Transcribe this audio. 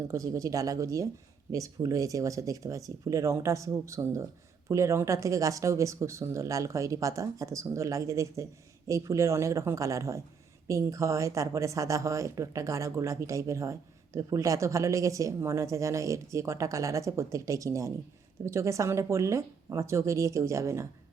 কচি কচি ডালা গজিয়ে বেশ ফুল হয়েছে এবছর দেখতে পাচ্ছি। ফুলের রঙটা খুব সুন্দর। ফুলের রঙটার থেকে গাছটাও বেশ খুব সুন্দর, লাল খয়েরি পাতা, এত সুন্দর লাগছে দেখতে। এই ফুলের অনেক রকম কালার হয়, পিঙ্ক হয়, তারপরে সাদা হয়, একটু একটা গাঢ় গোলাপি টাইপের হয়। তো ফুলটা এত ভালো লেগেছে, মনে হচ্ছে যেন এর যে কটা কালার আছে প্রত্যেকটাই কিনে আনি। তবে চোখের সামনে পড়লে আমার চোখ এড়িয়ে কেউ যাবে না।